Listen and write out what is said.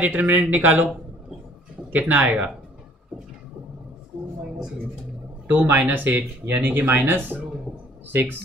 Determinant निकालो, कितना आएगा? 2 - 8 यानी कि -6।